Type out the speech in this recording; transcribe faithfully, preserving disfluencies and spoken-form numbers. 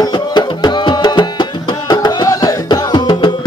Ló lè jà o.